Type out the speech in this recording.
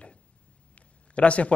Gracias por